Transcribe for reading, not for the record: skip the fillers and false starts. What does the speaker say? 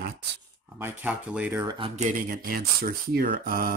On my calculator, I'm getting an answer here of